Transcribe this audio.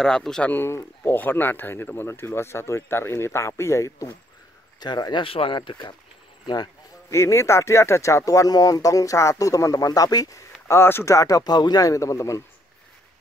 Ratusan pohon ada ini teman-teman di luas 1 hektar ini, tapi ya itu jaraknya sangat dekat. Nah, ini tadi ada jatuhan montong satu teman-teman, tapi sudah ada baunya ini teman-teman.